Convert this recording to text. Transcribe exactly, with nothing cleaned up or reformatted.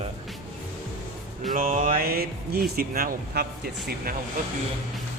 ร้อยยี่สิบนะผมทับเจ็ดสิบนะครับผมก็คือ